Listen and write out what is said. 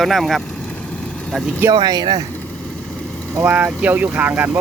ยวนำครับ ก็สิเกี่ยวให้นะ เพราะว่าเกี่ยวอยู่ข้างกัน